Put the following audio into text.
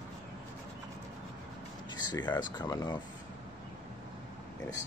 You see how it's coming off? And it's